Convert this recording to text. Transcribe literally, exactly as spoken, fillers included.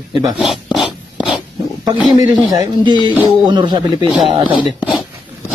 Iba. Pag ikay may lisensya, hindi i-honor sa Pilipinas, sa Saudi.